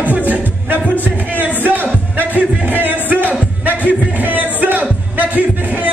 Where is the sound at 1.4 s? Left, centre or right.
Right.